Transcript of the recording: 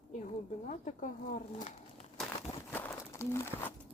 І глибина така гарна.